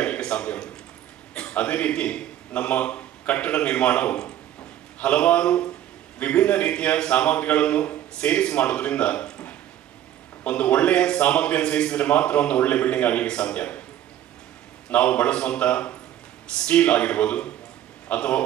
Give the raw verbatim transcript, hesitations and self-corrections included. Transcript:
ಆಗಲಿಕ್ಕೆ ಸಾಧ್ಯ ಉಂಟು. ಅದೇ ರೀತಿ ನಮ್ಮ ಕಟ್ಟಡ ನಿರ್ಮಾಣವು ಹಲವಾರು ವಿಭಿನ್ನ ರೀತಿಯ ಸಾಮಗ್ರಿಗಳನ್ನು ಸೇರಿಸಿ ಮಾಡೋದ್ರಿಂದ, ಒಂದು ಒಳ್ಳೆಯ ಸಾಮಗ್ರಿಯನ್ನು ಸೇರಿಸಿದರೆ ಮಾತ್ರ ಒಂದು ಒಳ್ಳೆಯ ಬಿಲ್ಡಿಂಗ್ ಆಗಲಿಕ್ಕೆ ಸಾಧ್ಯ. ನಾವು ಬಳಸುವಂಥ ಸ್ಟೀಲ್ ಆಗಿರ್ಬೋದು ಅಥವಾ.